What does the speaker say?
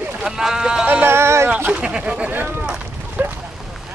Anay.